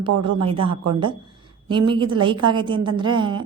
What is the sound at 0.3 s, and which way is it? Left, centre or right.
A woman's voice, centre.